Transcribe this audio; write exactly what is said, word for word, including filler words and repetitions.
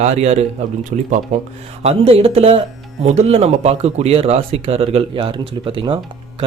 யார் யார் அப்படின்னு சொல்லி பார்ப்போம். அந்த இடத்துல முதல்ல நம்ம பார்க்கக்கூடிய ராசிக்காரர்கள் யாருன்னு சொல்லி பார்த்தீங்கன்னா.